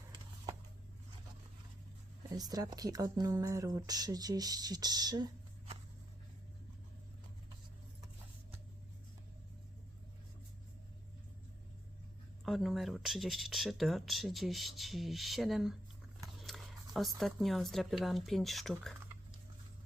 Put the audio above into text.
Zdrapki od numeru 33. Od numeru 33 do 37. Ostatnio zdrapywałam 5 sztuk.